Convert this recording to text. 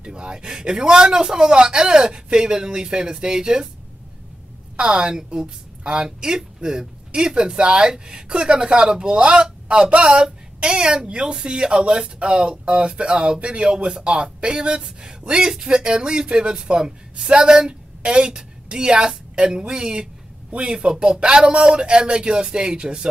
Do I? If you want to know some of our other favorite and least favorite stages, on Ethan's side, click on the card below, above, and you'll see a list of video with our favorites, least and least favorites from 7, 8, DS, and Wii for both battle mode and regular stages.